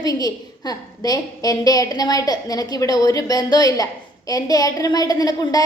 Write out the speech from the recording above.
പിങ്കി. ദേ, എന്റെ ഏട്ടനുമായിട്ട് നിനക്കിവിടെ ഒരു ബന്ധവും ഇല്ല. എന്റെ ഏട്ടനുമായിട്ട് നിനക്കുണ്ടായ.